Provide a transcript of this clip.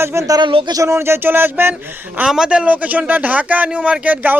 আসবেন তারা লোকেশন অনুযায়ী চলে আসবেন। আমাদের লোকেশনটা ঢাকা নিউ মার্কেট।